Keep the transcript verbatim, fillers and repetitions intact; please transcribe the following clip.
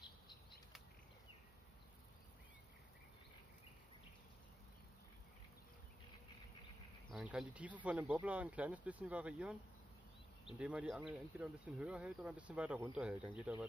Man kann die Tiefe von dem Wobbler ein kleines bisschen variieren, indem man die Angel entweder ein bisschen höher hält oder ein bisschen weiter runter hält. Dann geht er weiter.